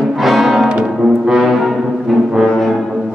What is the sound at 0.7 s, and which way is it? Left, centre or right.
Brass instrument, centre.